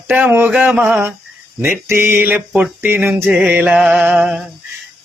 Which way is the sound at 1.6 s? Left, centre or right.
Right.